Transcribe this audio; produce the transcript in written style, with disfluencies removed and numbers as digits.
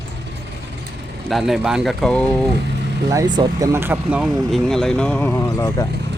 ด้านในบ้านก็เขา ไลฟ์สดกันนะครับ น้องอุ๋งอิงอะไรเนาะเราก็